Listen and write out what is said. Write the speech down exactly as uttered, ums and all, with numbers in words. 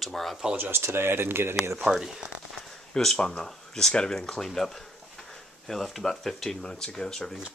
Tomorrow. I apologize today I didn't get any of the party. It was fun though. Just got everything cleaned up. I left about fifteen minutes ago, so everything's